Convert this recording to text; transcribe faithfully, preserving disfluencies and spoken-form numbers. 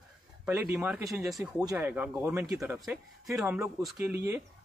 पहले डिमार्केशन जैसे हो जाएगा गवर्नमेंट की तरफ से, फिर हम लोग उसके लिए।